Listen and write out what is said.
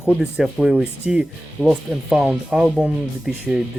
Знаходиться в плейлисті Lost and Found Album.